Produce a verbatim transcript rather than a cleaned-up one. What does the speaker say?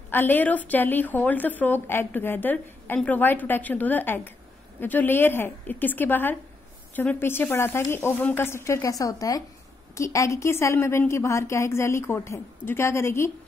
A layer of jelly hold the frog egg together and provide protection to the egg. जो layer है किसके बाहर, जो हमने पीछे पढ़ा था कि ओवम का स्ट्रक्चर कैसा होता है कि एग की सेल मेम्ब्रेन के बाहर क्या है, एक जेली कोट है जो क्या करेगी?